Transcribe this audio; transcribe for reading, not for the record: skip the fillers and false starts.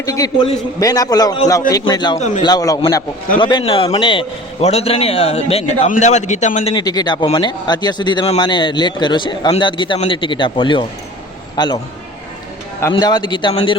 Ticket બેન આપો, લાવો લાવો, એક મિનિટ, લાવો લાવો લાવો, મને આપો. લો બેન, મને વડોદરાની બેન, અમદાવાદ ગીતા મંદિરની ટિકિટ આપો મને. અત્યાર સુધી તમે મને લેટ કર્યો છે. અમદાવાદ ગીતા મંદિર ટિકિટ આપો, લ્યો. હાલો, અમદાવાદ ગીતા મંદિર.